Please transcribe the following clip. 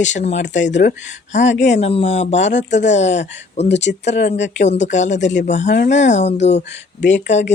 ಮಾಡ್ತಾಯಿದ್ರು. ಹಾಗೆ ನಮ್ಮ ಭಾರತದ ಒಂದು ಚಿತ್ರರಂಗಕ್ಕೆ ಒಂದು ಕಾಲದಲ್ಲಿ ಬಹಳ ಒಂದು ಬೇಕಾಗಿ.